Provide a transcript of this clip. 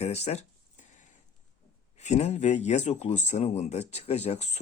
Arkadaşlar, final ve yaz okulu sınavında çıkacak.